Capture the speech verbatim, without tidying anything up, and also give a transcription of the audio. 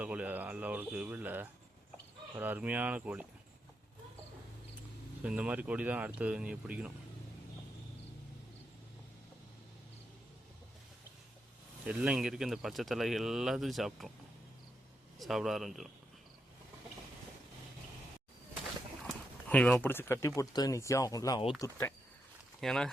கோழி அல்லாவோட கிருபையில் ஒரு அருமையான கோழி. ஸோ இந்த மாதிரி கோழி தான் அடுத்தது நீ பிடிக்கணும். எல்லாம் இங்கே இருக்க இந்த பச்சை தலை எல்லாத்தையும் சாப்பிட்ரும், சாப்பிட ஆரம்பிச்சிடும். இவனை பிடிச்சி கட்டி போட்டு தான் நிற்க அவங்களாம் அவுத்துட்டேன். ஏன்னா.